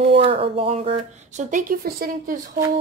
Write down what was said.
More or longer. So thank you for sitting through this whole